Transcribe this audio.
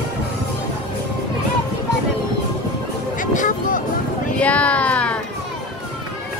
And have Yeah.